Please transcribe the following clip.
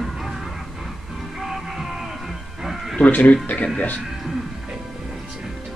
Tuliko se nyt kenties? Ei se nyt.